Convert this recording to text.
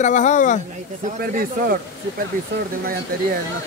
Trabajaba? Supervisor de una llantería.